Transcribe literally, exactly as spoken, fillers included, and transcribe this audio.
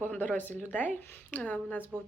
По дорозі людей. Е, У нас був.